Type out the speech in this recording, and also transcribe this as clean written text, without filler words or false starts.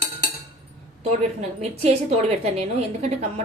తోడు పెట్టుకున్నాను. మిర్చి వేసి తోడు పెడతాను నేను, ఎందుకంటే కమ్మ.